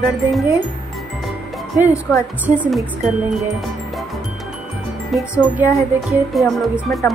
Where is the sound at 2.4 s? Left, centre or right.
Centre.